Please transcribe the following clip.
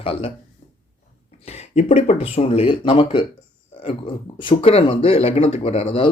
காலில். இப்படிப்பட்ட சூழ்நிலையில் நமக்கு சுக்கிரன் வந்து லக்னத்துக்கு வர்றார். அதாவது